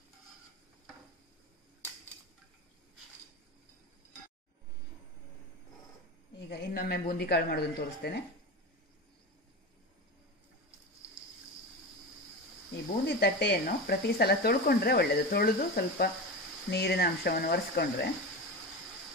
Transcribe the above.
ಈಗ ಇನ್ನೊಮ್ಮೆ ಬೂಂದಿ ಕಾಳು ಮಾಡೋದನ್ನು ತೋರಿಸ್ತೇನೆ. ಈ ಬೂಂದಿ ತಟ್ಟೆಯನ್ನು ಪ್ರತಿ ಸಲ ತೊಳ್ಕೊಂಡ್ರೆ ಒಳ್ಳೆಯದು. ತೊಳೆದು ಸ್ವಲ್ಪ ನೀರಿನ ಅಂಶವನ್ನು ಒರೆಸ್ಕೊಂಡ್ರೆ.